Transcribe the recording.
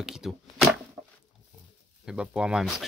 Kitu. Chyba połamałem.